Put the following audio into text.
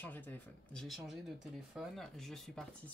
Changé de téléphone. J'ai changé de téléphone, je suis parti.